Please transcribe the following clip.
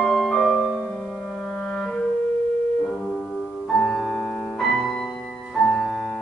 (no speech)